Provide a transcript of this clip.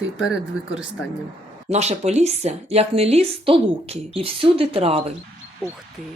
Перед використанням. Наше Полісся, як не ліс, то луки, і всюди трави. Ух ти!